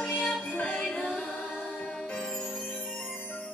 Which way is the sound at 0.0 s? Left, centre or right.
Left.